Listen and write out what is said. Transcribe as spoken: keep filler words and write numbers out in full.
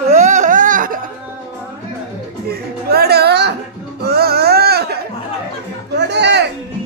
போடு. ஓ, போடு.